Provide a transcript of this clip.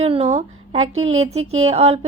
জন্য একটি লেচিকে অল্প।